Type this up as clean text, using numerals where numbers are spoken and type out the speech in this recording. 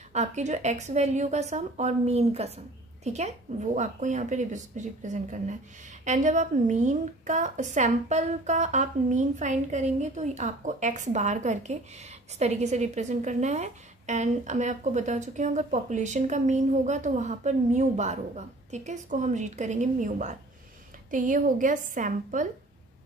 आपकी जो x value का सम और मीन का सम, ठीक है, वो आपको यहाँ पे रिप्रेजेंट करना है। एंड जब आप मीन का सैंपल का आप मीन फाइंड करेंगे तो आपको एक्स बार करके इस तरीके से रिप्रेजेंट करना है। एंड मैं आपको बता चुकी हूँ, अगर पॉपुलेशन का मीन होगा तो वहाँ पर म्यू बार होगा, ठीक है, इसको हम रीड करेंगे म्यू बार। तो ये हो गया सैंपल।